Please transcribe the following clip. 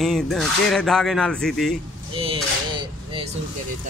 کیڑھے دھاڳے نال سیتی؟ اے سوتی دی